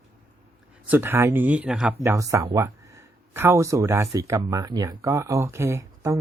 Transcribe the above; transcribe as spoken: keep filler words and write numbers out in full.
สุดท้ายนี้นะครับ ดาวเสาร์อ่ะ เข้าสู่ราศีกัมมะเนี่ยก็โอเคต้อง